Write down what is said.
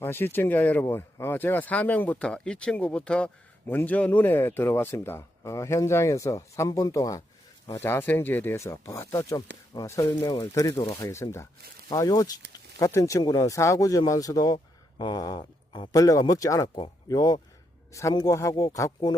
시청자 여러분, 제가 사명부터 이 친구부터 먼저 눈에 들어왔습니다. 현장에서 3분 동안 자생지에 대해서 버터 좀 설명을 드리도록 하겠습니다. 요 같은 친구는 사구지만서도 벌레가 먹지 않았고, 요 삼구하고 각구는